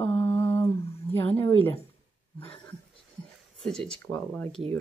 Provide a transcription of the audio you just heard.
Yani öyle. Sıcacık vallahi giyiyorum.